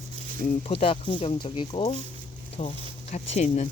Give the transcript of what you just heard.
보다 긍정적이고 더 가치 있는.